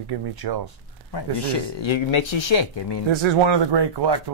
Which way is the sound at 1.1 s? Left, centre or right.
Left.